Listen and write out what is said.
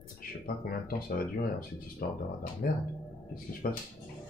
Je sais pas combien de temps ça va durer, hein, cette histoire de radar. Merde, qu'est-ce qui se passe?